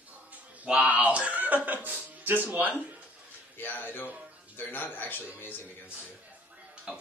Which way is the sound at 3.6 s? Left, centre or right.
Left.